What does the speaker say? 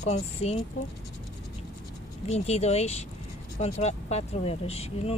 Com 5, 22 com 4 euros. E o